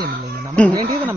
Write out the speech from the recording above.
இல்லைங்க. நமக்கு வேண்டியது நம்ம.